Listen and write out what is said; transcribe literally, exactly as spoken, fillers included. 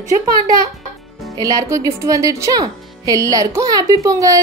பாண்டா. எல்லாருக்கும் கிஃப்ட் வந்துடுச்சா? எல்லாருக்கும் ஹாப்பி பொங்கல்.